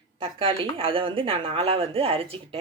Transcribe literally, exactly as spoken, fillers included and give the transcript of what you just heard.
தக்காளி அதை வந்து நான் நாலாக வந்து அரிச்சிக்கிட்டேன்.